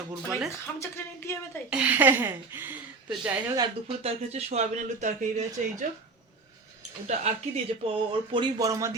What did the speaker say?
গুড় বলে। খাম চাকরি নিতে হবে তাই। হ্যাঁ, তো যাই হোক, আর দুপুরের তরকারি হচ্ছে সোয়াবিন আলুর তরকারি রয়েছে। এই যে ওটা আর কি দিয়েছে ওর পরির বড় মা।